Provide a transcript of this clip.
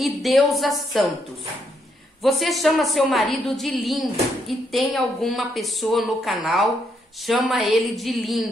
Ideusa Santos. Você chama seu marido de lindo e tem alguma pessoa no canal chama ele de lindo.